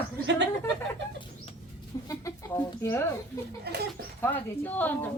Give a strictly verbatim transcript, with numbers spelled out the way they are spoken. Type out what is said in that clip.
Ồ, tiệt. Thôi thì.